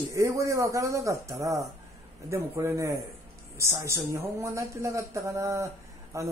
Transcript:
英語でわからなかったら、でもこれね、最初日本語になってなかったかな。